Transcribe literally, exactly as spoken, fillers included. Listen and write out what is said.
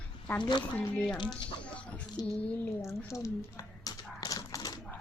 ตามด้วยสีเหลือง สีเหลืองส้ม